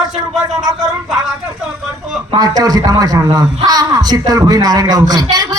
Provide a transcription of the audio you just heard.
500 रुपये जमा करून भाडा करतो. मागच्या वर्षी तमाशा आणला होता. हा हा. शीतल भोई नारायणगावकर. शीतल.